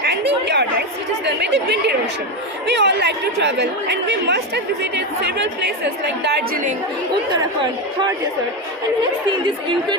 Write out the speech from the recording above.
And the Yardangs, which is done by the wind erosion. We all like to travel and we must have visited several places like Darjeeling, Uttarakhand, Thar Desert, and we have seen this incredible